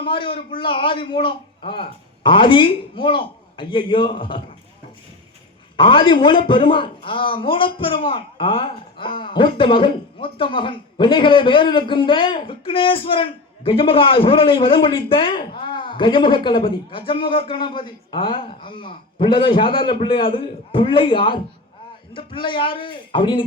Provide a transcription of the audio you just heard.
மாதிரி ஒரு புள்ள ஆதி மூலம். ஆதி மூலம். ஐயோ, ஆதி மூல பெருமான். மூலப்பெருமான். மூத்த மகன். மூத்த மகன். வினைகளை வேறிருக்கின்ற விக்னேஸ்வரன். கஜமுகா சூரனை வதமளித்த கஜமுக கணபதி. கஜமுக கணபதி. ஆமா. பிள்ளைதான் சாதாரண பிள்ளையாது. பிள்ளை யார்? இந்த பிள்ளை யாரு அப்படின்னு.